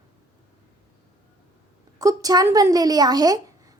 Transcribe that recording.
खूप छान बनलेली आहे.